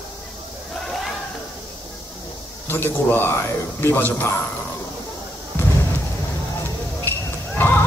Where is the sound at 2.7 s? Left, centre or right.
Left.